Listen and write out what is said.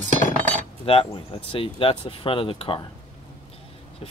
That way. Let's say that's the front of the car. So